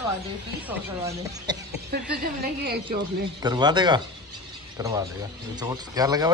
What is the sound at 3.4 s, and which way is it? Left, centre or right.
Speech, centre.